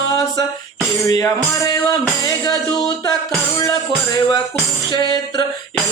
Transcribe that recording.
ಕಿವಿಯ ಮರೆವ ಮೇಘದೂತ, ಕರುಳ ಕೊರೆವ ಕುರುಕ್ಷೇತ್ರ.